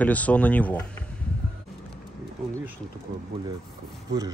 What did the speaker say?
Колесо на него. Он, видишь, он такой более выраженный.